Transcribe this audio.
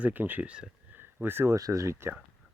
Закінчився. Лишилося життя.